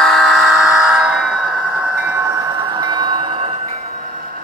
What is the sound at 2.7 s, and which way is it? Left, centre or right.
Train, centre.